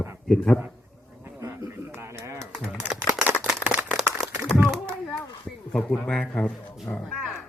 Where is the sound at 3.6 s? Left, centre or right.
Centre.